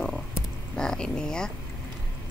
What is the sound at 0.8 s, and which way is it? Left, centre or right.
Speech, centre.